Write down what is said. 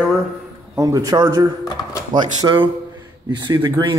Error on the charger, like so. You see the green